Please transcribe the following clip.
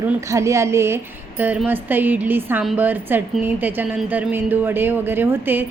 खाली आले तर मस्त इडली, सांबर, चटणी, त्याच्यानंतर मेंदूवडे वगैरे होते.